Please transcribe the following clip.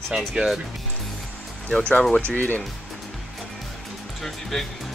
Sounds good. Yo, Trevor, what you eating? Turkey bacon.